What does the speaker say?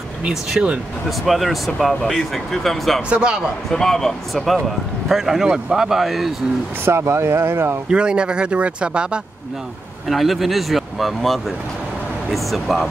It means chilling. This weather is sababa. Amazing. Two thumbs up. Sababa. Sababa. Sababa. I know what Baba is. And Saba, yeah, I know. You really never heard the word sababa? No. And I live in Israel. My mother is sababa.